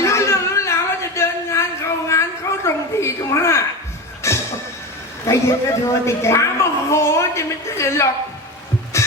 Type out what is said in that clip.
รู้เรื่องรู้ราวเราจะเดินงานเข้างานเข้าตรงที่ตรงห้า ใจเย็นนะเธอติดใจ ป๋าโมโหจะไม่ตื่นหรอก